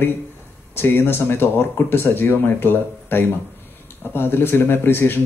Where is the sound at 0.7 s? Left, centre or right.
Left.